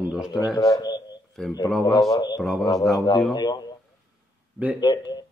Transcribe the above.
1, 2, 3, fem proves, proves d'àudio. Bé.